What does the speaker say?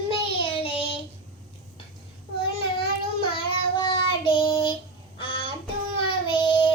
மேலே ஒரு நாளும் மறவாடே ஆத்துமாவே.